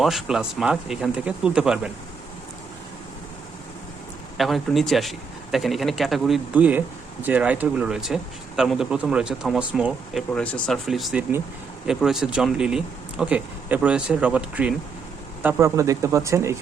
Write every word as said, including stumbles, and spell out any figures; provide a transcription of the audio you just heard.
দশ plus mark এখান থেকে তুলতে পারবেন। এখন একটু নিচে আসি। দেখেন, এখানে ক্যাটাগরি দুইয়ে যে রাইটারগুলো রয়েছে, তার মধ্যে প্রথম রয়েছে থমাস মোর, এরপর রয়েছে স্যার ফিলিপ সিডনি, এরপর রয়েছে জন লিলি, ওকে, এরপর রয়েছে রবার্ট গ্রিন। তারপর আপনারা দেখতে পাচ্ছেন এখানে।